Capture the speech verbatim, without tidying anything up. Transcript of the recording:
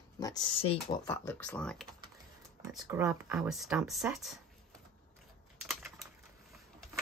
Let's see what that looks like. Let's grab our stamp set.